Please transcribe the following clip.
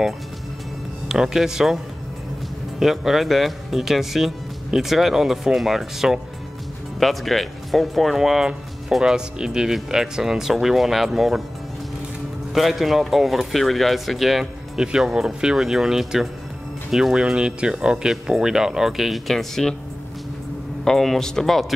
Okay, so yep, right there you can see it's right on the full mark, so that's great. 4.1 for us, it did it excellent, so we won't add more. Try to not overfill it, guys. Again, if you overfill it, you will need to, okay, pull it out. Okay, you can see almost about